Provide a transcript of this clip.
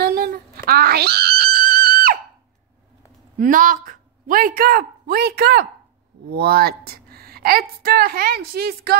No. I knock. Wake up! Wake up! What? It's the hen. She's got.